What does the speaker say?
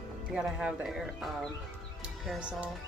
You gotta have the parasol.